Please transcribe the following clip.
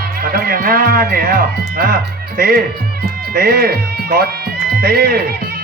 มันต้องอย่างนั้นเนี่ย ตี ตี กด ตี